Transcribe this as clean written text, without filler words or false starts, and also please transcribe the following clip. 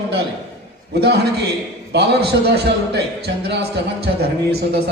ఉండాలి. ఉదాహరణకి బాలర్ష దోషాలు ఉంటాయి. చంద్రాష్టమంచ ధరణి సుత.